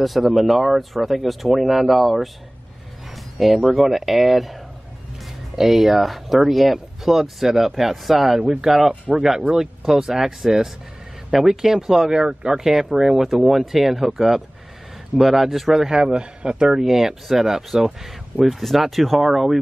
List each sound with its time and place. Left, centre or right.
0.0 s speech: centre
3.3 s speech: centre
5.6 s speech: centre
16.2 s speech: right
16.8 s speech: centre